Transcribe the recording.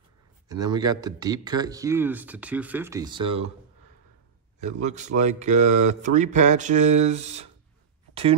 And then we got the deep cut Hughes to 250. So it looks like 3 patches, 2